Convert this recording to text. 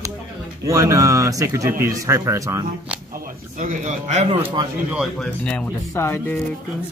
One Sacred Dream Piece, Hyperyton. Okay, I have no response. You can do all your plays. And then with the side deck.